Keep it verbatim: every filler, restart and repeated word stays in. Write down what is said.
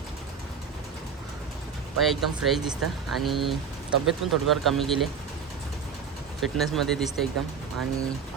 पण एकदम फ्रेश दिसतं आणि तब्येत पण थोडीफार कमी केली, फिटनेसमध्ये दिसते एकदम आणि.